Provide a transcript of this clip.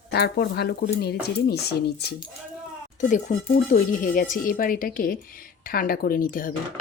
তারপর ভালো করে নেড়ে চেড়ে মিশিয়ে নিচ্ছি। তো দেখুন পুর তৈরি হয়ে গেছে। এবার এটাকে ঠান্ডা করে নিতে হবে।